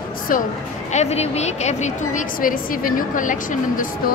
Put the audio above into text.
So every week, every 2 weeks, we receive a new collection in the store.